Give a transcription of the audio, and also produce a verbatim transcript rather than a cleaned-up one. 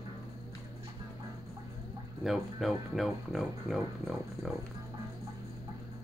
Nope, nope, nope, nope, nope, nope, nope.